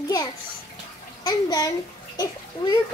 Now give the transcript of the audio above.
Yes. And then if we're